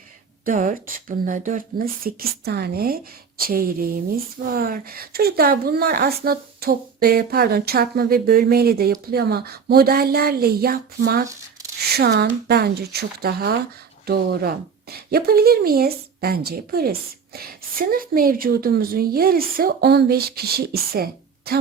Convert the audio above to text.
4, bunda 4, bunda 8 tane çeyreğimiz var. Çocuklar bunlar aslında çarpma ve bölmeyle de yapılıyor ama modellerle yapmak şu an bence çok daha doğru. Yapabilir miyiz? Bence yaparız. Sınıf mevcudumuzun yarısı 15 kişi ise.